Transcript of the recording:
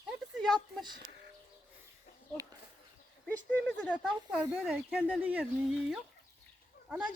Hepsi yatmış. Oh. Biçtiğimizde de tavuklar böyle kendi yerini yiyor. Ana.